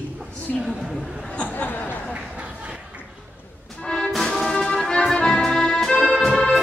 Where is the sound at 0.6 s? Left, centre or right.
Centre.